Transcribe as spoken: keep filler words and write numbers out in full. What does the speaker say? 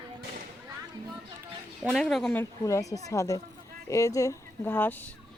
অনেক রকমের ফুল আছে ছাদে। এই যে ঘাস।